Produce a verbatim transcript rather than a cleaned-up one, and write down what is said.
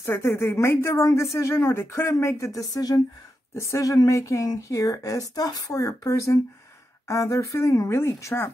So they, they made the wrong decision or they couldn't make the decision. Decision making here is tough for your person. Uh, they're feeling really trapped.